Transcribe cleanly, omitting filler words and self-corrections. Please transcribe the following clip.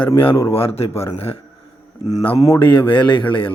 அருமையான ஒரு வார்த்தை பாருங்க. நம்முடைய வேலைகளை.